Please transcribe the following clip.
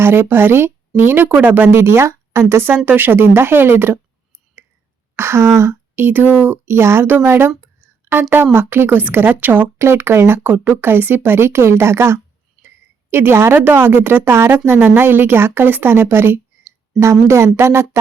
ಅರೆ ಪರಿ, ನೀನು ಕೂಡ ಬಂದಿದೀಯಾ ಅಂತ ಸಂತೋಷದಿಂದ ಹೇಳಿದ್ರು. ಹಾ, ಇದು ಯಾರ್ದು ಮೇಡಮ್ ಅಂತ ಮಕ್ಕಳಿಗೋಸ್ಕರ ಚಾಕ್ಲೇಟ್ಗಳನ್ನ ಕೊಟ್ಟು ಕಳಿಸಿ ಪರಿ ಕೇಳಿದಾಗ, ಇದು ಯಾರದ್ದೋ ಆಗಿದ್ರೆ ತಾರಕ್ ನನ್ನನ್ನು ಇಲ್ಲಿಗೆ ಯಾಕೆ ಕಳಿಸ್ತಾನೆ ಪರಿ, ನಮ್ದೇ ಅಂತ ನಗ್ತಾ.